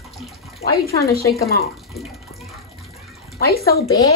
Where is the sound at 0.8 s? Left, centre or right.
Left.